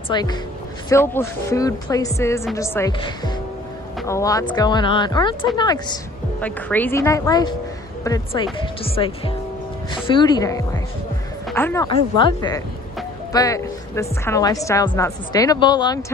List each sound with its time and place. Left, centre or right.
0.1 s a woman's voice: centre